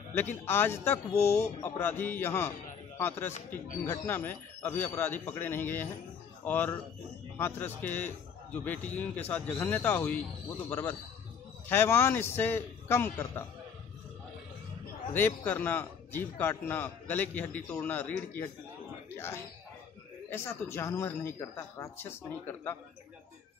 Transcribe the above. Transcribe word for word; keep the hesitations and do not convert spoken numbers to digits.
लेकिन आज तक वो अपराधी यहाँ हाथरस की घटना में अभी अपराधी पकड़े नहीं गए हैं। और हाथरस के जो बेटी के साथ जघन्यता हुई वो तो बर्बर है, हैवान इससे कम करता। रेप करना, जीभ काटना, गले की हड्डी तोड़ना, रीढ़ की हड्डी तोड़ना क्या है? ऐसा तो जानवर नहीं करता, राक्षस नहीं करता।